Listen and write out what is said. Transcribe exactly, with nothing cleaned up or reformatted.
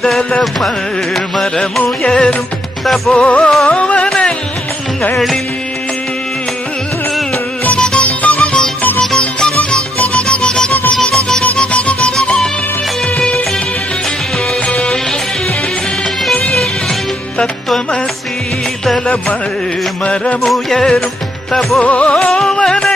മരമുയരും തപോവനങ്ങളിൽ. തത്വമസീതലമർമരമുയരും തപോവന.